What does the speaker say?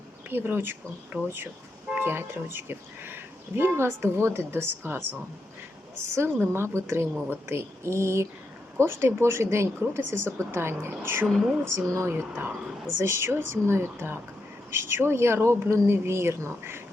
Піврочку, рочок, 5 рочків. Він вас доводить до сказу. Сил нема витримувати. І кожний божий день крутиться запитання, чому зі мною так, за що зі мною так, що я роблю невірно.